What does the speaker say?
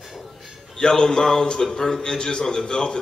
Yellow mounds with burnt edges on the velvet.